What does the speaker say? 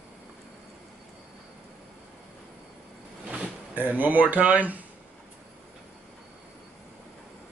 And one more time.